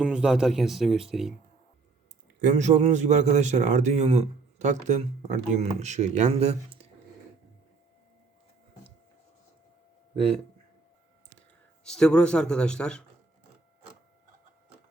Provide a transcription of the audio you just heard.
Atarken size göstereyim. Görmüş olduğunuz gibi arkadaşlar, Arduino'mu taktım. Arduino'mun ışığı yandı. Ve site burası arkadaşlar.